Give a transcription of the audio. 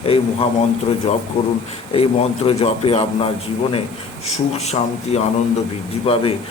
এই মহামন্ত্র জপ করুন। এই মন্ত্র জপে আপনার জীবনে সুখ, শান্তি, আনন্দ বৃদ্ধি পাবে।